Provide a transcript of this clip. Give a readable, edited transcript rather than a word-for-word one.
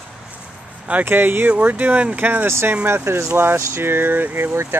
Okay, we're doing kind of the same method as last year. It worked out.